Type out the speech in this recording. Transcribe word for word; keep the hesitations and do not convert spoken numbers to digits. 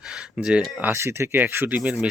যে আশি থেকে একশো ডিমের।